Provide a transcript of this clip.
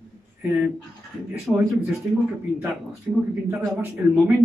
En ese momento que dices, tengo que pintarlos, tengo que pintar además el momento.